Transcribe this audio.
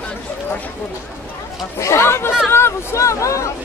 Suavo, suavo, suavo.